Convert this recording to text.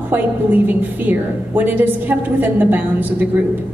Quite believing fear when it is kept within the bounds of the group.